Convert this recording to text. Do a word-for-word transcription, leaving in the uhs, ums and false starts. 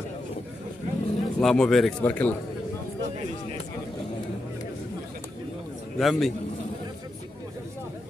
اللهم بارك تبارك الله. عمي.